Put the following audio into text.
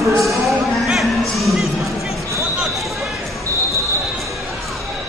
First call, mat 19.